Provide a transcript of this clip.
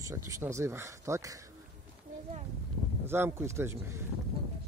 Jak to się nazywa, tak? W zamku jesteśmy.